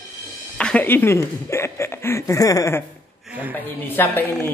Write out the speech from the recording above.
Ini. Siapa ini? Siapa ini?